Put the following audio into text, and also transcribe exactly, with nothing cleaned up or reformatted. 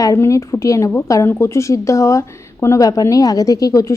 চার মিনিট ফুটিয়ে নেব, কারণ কচু সিদ্ধ হওয়া কোনো ব্যাপার নেই, আগে থেকেই কচু।